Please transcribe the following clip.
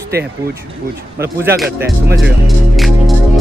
हैं, पूज मतलब पूजा करते हैं, समझ रहे हो।